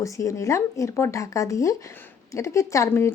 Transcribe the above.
কষিয়ে নিলাম। এরপর ঢাকা দিয়ে এটাকে 4 মিনিট।